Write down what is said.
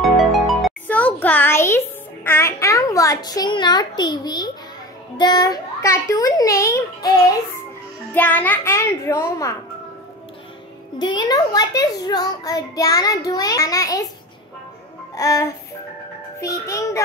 So guys, I am watching now TV. The cartoon name is Diana and Roma. Do you know what is Diana doing? Diana is feeding the